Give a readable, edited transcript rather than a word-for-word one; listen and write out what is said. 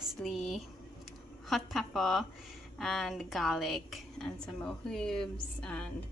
Parsley, hot pepper and garlic and some more herbs and